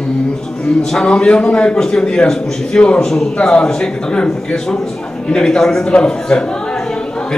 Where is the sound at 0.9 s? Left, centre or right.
Centre.